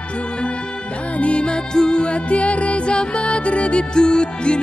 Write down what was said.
L'anima tua ti ha resa madre di tutti.